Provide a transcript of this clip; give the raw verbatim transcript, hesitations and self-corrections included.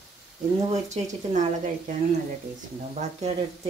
ഇന്ന് പൊരിച്ച് വെച്ചിട്ട് നാളെ കഴിക്കാനും നല്ല ടേസ്റ്റ് ഉണ്ടാവും. ബാക്കി അവിടെ എടുത്ത്.